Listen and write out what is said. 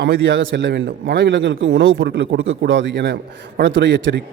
அமைதியாக செல்ல வேண்டும். வனவிலங்குகளுக்கு உணவுப் பொருட்களை கொடுக்கக்கூடாது என வனத்துறை எச்சரிக்கை.